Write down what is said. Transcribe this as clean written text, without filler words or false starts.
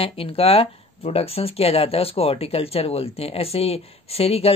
इनका प्रोडक्शन किया जाता है उसको हॉर्टिकल्चर बोलते हैं। ऐसे ही।